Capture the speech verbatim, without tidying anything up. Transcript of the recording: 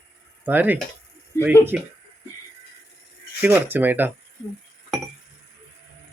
പാരേ, ഒഴിക്ക്. എനിക്ക് കുറച്ച് മതിട്ടോ. ഉം.